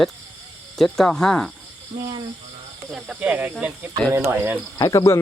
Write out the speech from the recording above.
795 แม่น แก้กันเก็บตัวหน่อยๆนั่น ไหกระเบื้อง